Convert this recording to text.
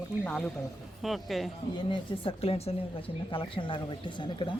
నాలుగు పలకలు. ఓకే. ఇవన్నీ వచ్చి సక్లెంట్స్ అని ఒక చిన్న కలెక్షన్ లాగా పెట్టేశాను ఇక్కడ.